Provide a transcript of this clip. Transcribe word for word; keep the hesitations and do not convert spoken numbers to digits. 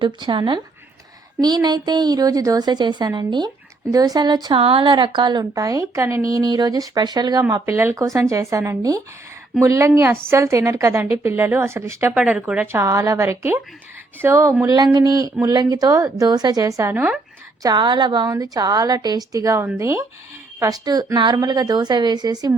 YouTube channel. నేనైతే ఈరోజు దోశ చేశానండి. దోశలో చాలా రకాలు ఉంటాయి, కానీ నేను ఈరోజు స్పెషల్గా మా పిల్లల కోసం చేశానండి. ముల్లంగి అస్సలు తినరు కదండి పిల్లలు, అసలు ఇష్టపడరు కూడా చాలా వరకు. సో ముల్లంగిని ముల్లంగితో దోశ చేశాను. చాలా బాగుంది, చాలా టేస్టీగా ఉంది. ఫస్ట్ నార్మల్గా దోశ వేసేసి.